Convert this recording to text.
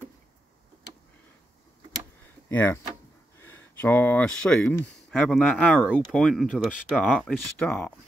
Yeah. So I assume having that arrow pointing to the start is start.